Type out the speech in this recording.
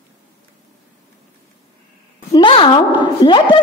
Now, let us